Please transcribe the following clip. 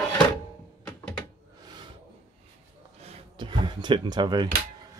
Didn't have a